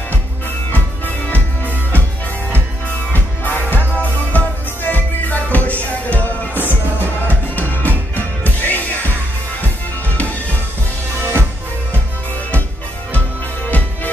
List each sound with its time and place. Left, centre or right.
0.7 s music: left
3.1 s music: left
13.7 s music: left